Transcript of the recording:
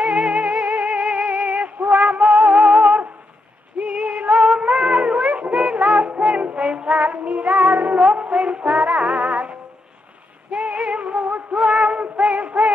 Su amor. Y lo malo es que las gentes al mirarlo pensarán que mucho antes de